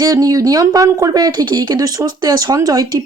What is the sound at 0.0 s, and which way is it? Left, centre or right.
A woman's voice, right.